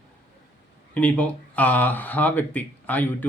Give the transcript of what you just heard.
ഇനിയിപ്പോൾ ആ വ്യക്തി, ആ യൂട്യൂബ്